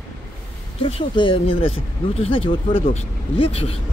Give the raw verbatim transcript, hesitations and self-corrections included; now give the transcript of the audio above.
Трехсотая мне нравится. Ну вот вы знаете, вот парадокс. Lexus.